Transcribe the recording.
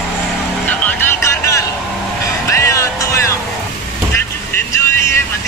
The Atal Colonel. Enjoy.